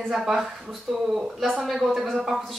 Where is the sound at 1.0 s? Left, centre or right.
Centre.